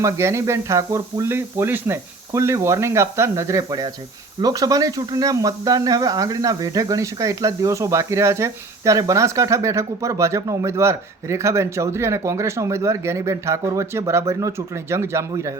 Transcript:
ગેનીબેન ઠાકોર પોલીસને ખુલ્લી વોર્નિંગ આપતા નજરે પડ્યા છે. લોકસભાની ચૂંટણીના મતદાનને હવે આંગળીના વેઢે ગણી શકાય એટલા જ દિવસો બાકી રહ્યા છે, ત્યારે બનાસકાંઠા બેઠક ઉપર ભાજપના ઉમેદવાર રેખાબેન ચૌધરી અને કોંગ્રેસના ઉમેદવાર ગેનીબેન ઠાકોર વચ્ચે બરાબરીનો ચૂંટણી જંગ જામવી રહ્યો.